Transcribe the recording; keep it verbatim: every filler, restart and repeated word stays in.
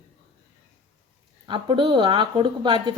అప్పుడు ఆ కొడుకు బాధ్యత.